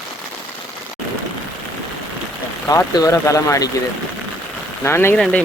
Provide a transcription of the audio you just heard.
காற்று வர பலமாக அடிக்குது. நான் நினைக்கிறேன்.